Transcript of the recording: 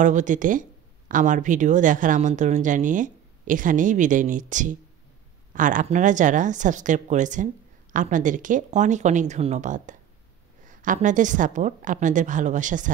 পরবর্তীতে আমার ভিডিও দেখার আমন্ত্রণ জানিয়ে এখানেই বিদায় নিচ্ছি। আর আপনারা যারা সাবস্ক্রাইব করেছেন আপনাদেরকে অনেক অনেক ধন্যবাদ। আপনাদের সাপোর্ট, আপনাদের ভালোবাসা।